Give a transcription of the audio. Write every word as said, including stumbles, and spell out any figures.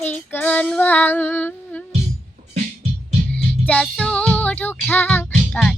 เกินหวัง จะสู้ทุกทางก็